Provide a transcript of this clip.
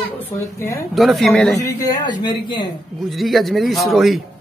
सोजत के हैं, दोनों फीमेल हैं। गुजरी के हैं, अजमेरी के हैं। गुजरी के, अजमेरी, सिरोही।